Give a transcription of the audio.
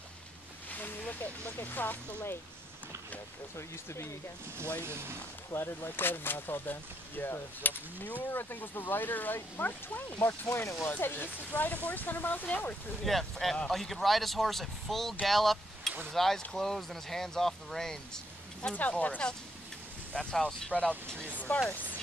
When you look across the lake. So it used to be white and splattered like that, and now it's all dense. Yeah. So Muir, I think, was the writer, right? Mark Twain. Mark Twain, it was. Said he used to ride a horse 100 miles an hour through here. Yeah, he could ride his horse at full gallop with his eyes closed and his hands off the reins through the forest. That's how spread out the trees were. Sparse.